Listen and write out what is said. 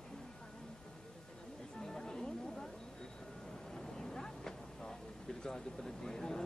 Delikado pala dito.